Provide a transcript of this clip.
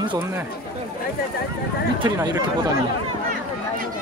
좋네. 이틀이나 이렇게 보다니.